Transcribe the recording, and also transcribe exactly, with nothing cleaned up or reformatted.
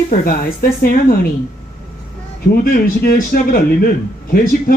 Supervise the ceremony. 교대 의식의 시작을 알리는 개식탑.